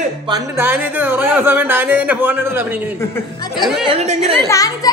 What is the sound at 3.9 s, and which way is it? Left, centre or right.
Speech, right.